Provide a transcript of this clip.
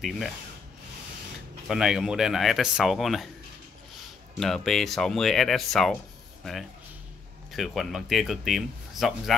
Tím đấy. Con này có model là SS6 các bạn này. NP60 SS6. Đấy. Khử khuẩn bằng tia cực tím rộng rãi.